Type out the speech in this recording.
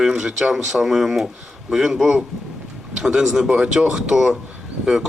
Своїм життям саме йому. Бо він був один з небагатьох, хто